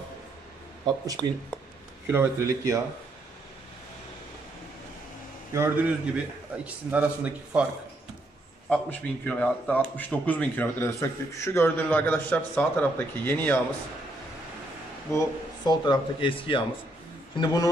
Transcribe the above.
60.000 kilometrelik yağ. Gördüğünüz gibi ikisinin arasındaki fark 60.000 kilometre, hatta 69.000 kilometrede söktük. Şu gördüğünüz arkadaşlar sağ taraftaki yeni yağımız. Bu sol taraftaki eski yağımız. Şimdi bunu